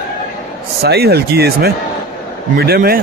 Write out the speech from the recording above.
Size हल्की है इसमें, मीडियम है।